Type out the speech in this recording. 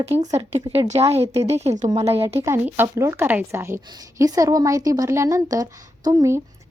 Working certificate जे आहे ते देखील तुम्हाला या ठिकाणी अपलोड करायचं आहे. ही सर्व माहिती भरल्यानंतर तुम्ही